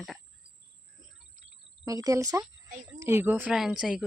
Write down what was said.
మీకు తెలుసా? ఇగో ఫ్రెండ్స్, ఇగో.